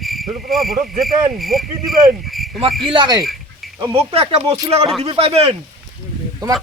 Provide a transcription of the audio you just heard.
যদি তোমার ভোটত যেতেন, মোক কি দিবেন? তোমার কি লাগে? মোক তো একটা বস্তু লাগাটি দিবে পাইবেন? তোমার।